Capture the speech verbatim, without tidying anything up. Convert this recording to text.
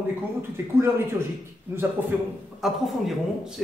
On découvre toutes les couleurs liturgiques. Nous approfondirons ces